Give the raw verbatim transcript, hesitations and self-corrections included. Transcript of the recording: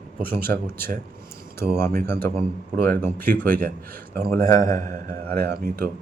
প্রশংসা করছে। তো আমির খান তখন পুরো একদম ফ্লিপ হয়ে যায়। তখন বলে, হ্যাঁ হ্যাঁ হ্যাঁ হ্যাঁ, আরে আমি তো।